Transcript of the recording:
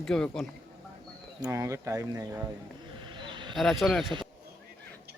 কি হবে কোন? না, আমাকে টাইম নেই ভাই। আরে চলেন একসাথে।